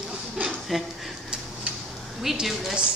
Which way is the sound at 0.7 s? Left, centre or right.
Centre.